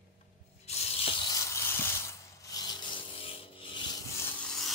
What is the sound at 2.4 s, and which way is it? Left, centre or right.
Rub, centre.